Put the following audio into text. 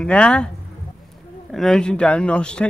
Daar. En als je daar nog steeds.